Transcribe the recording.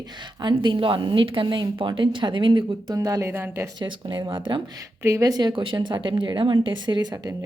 And దీనిలో అన్నిటికన్నా important చదివింది గుర్తుందా లేదా అని టెస్ట్ చేసుకునేది మాత్రం previous year questions attempt చేయడం and test series attempt.